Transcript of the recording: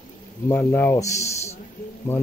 Manaus.